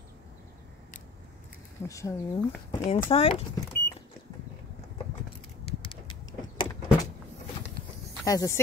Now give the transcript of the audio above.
I'll show you the inside. Has a